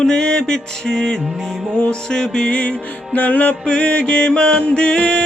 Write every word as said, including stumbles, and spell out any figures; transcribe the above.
눈에 비친 네 모습이 날 나쁘게 만들.